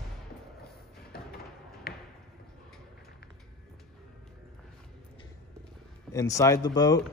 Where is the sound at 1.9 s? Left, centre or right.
Left.